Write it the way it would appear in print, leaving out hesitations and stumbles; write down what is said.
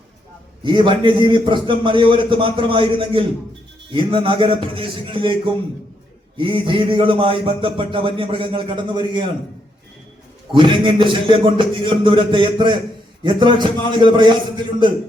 ഈ വന്യജീവി പ്രശ്നം മലയോരത്ത് മാത്രമായിരുന്നെങ്കിൽ ഇന്ന് നഗരപ്രദേശങ്ങളിലേക്കും ഈ ജീവികളുമായി ബന്ധപ്പെട്ട വന്യമൃഗങ്ങൾ കടന്നു വരികയാണ്. കുരങ്ങിന്റെ ശല്യം കൊണ്ട് തിരുവനന്തപുരത്തെ എത്ര എത്ര ലക്ഷം ആളുകൾ പ്രയാസത്തിലുണ്ട്.